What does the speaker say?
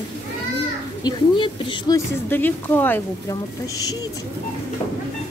Их нет, пришлось издалека его прямо тащить.